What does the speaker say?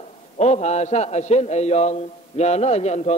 ဢေႃးၽႃႇသ ဢသဵၼ်းဢယွင်ႇ ၺႃႇၼၺၢၼ်ႇထွင်ႇ